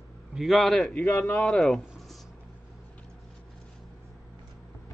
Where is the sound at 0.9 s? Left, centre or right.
Left.